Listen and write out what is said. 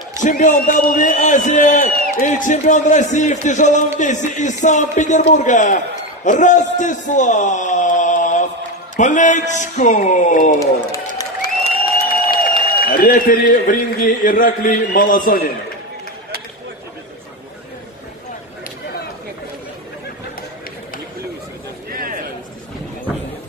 Чемпион WBA Азии и чемпион России в тяжелом весе из Санкт-Петербурга Ростислав Плечко. Рефери в ринге Ираклий Малазони.